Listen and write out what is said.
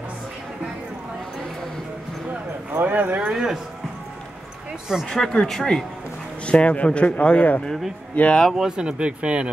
Oh yeah, there he is. From Trick or Treat. Sam from Trick. Oh yeah. Movie? Yeah, I wasn't a big fan.